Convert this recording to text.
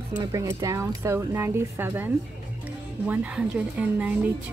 So I'm gonna bring it down. So 97, 192.